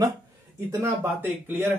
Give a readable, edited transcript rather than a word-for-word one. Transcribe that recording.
ना। इतना बातें क्लियर।